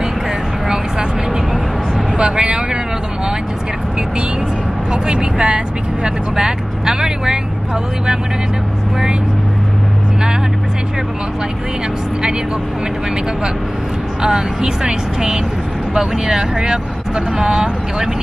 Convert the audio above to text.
Because we're always last minute people. But right now we're gonna go to the mall and just get a few things. Hopefully be fast because we have to go back. I'm already wearing probably what I'm gonna end up wearing. I'm not 100% sure, but most likely. I need to go home and do my makeup, but he still needs to change. But we need to hurry up, go to the mall, get what we need.